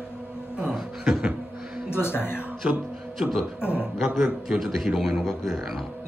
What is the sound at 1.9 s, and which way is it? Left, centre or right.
Speech, left.